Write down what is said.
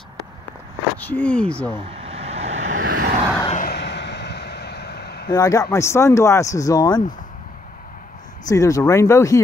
Jeez. Oh. And I got my sunglasses on. See, there's a rainbow here.